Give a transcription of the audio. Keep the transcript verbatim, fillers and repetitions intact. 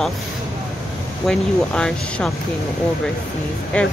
When you are shopping overseas.